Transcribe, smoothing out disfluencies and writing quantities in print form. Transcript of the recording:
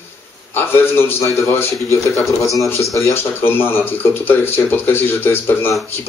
A wewnątrz znajdowała się biblioteka prowadzona przez Eliasza Kronmana. Tylko tutaj chciałem podkreślić, że to jest pewna